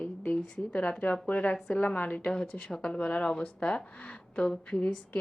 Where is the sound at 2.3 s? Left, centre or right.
Centre.